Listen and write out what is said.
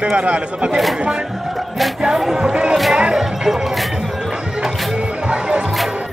Monsieur Ousmane Iyane Thiam, monsieur le maire.